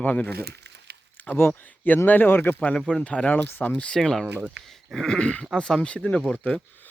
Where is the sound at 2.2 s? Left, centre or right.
Left.